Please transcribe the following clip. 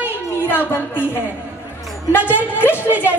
मीरा बनती है, नजर कृष्ण जैसी।